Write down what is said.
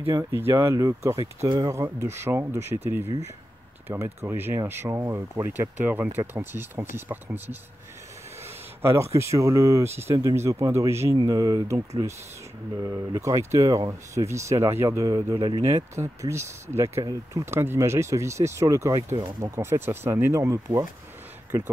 Il y a le correcteur de champ de chez Télévue qui permet de corriger un champ pour les capteurs 24-36, 36 par 36. Alors que sur le système de mise au point d'origine, donc le correcteur se vissait à l'arrière de la lunette, puis tout le train d'imagerie se vissait sur le correcteur. Donc en fait, ça faisait un énorme poids que le